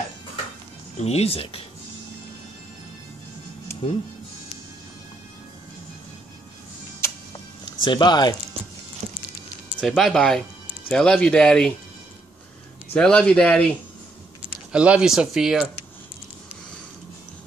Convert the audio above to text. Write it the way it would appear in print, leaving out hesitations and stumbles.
Music. Say bye. Say bye-bye. Say I love you, Daddy. Say I love you, Daddy. I love you, Sophia.